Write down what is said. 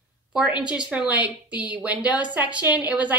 4 inches from like the window section. It was